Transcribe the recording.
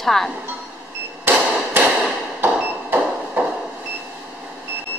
Time.